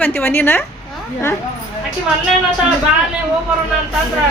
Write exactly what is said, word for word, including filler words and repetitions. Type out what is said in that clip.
ಅಂತೀವ ನೀನು? ಆಕಿ ಒಲ್ಲೆ ಬಾಲೆ ಹೋಗ್ ಬರೋಣ ಅಂತಂದ್ರ.